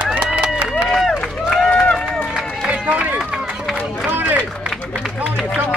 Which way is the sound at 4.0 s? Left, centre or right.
Right.